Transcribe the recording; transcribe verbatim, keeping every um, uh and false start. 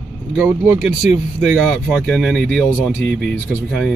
Go look and see if they got fucking any deals on T Vs, because we kind of